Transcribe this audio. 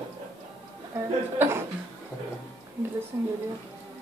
Evet. Gülesim geliyor.